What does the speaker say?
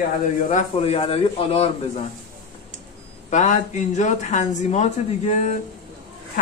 عددی یا رفت بالا یه عددی آلارم بزن. بعد اینجا تنظیمات دیگه.